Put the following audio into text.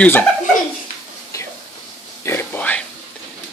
Use them. Get it, boy.